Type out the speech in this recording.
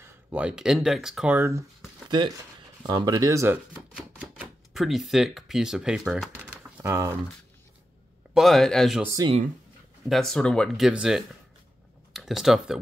like index card thick, but it is a pretty thick piece of paper. But as you'll see, that's sort of what gives it the stuff that